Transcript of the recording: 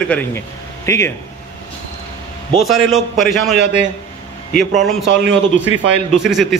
करेंगे, ठीक है। बहुत सारे लोग परेशान हो जाते हैं, ये प्रॉब्लम सॉल्व नहीं हुआ तो दूसरी फाइल, दूसरी से तीसरी।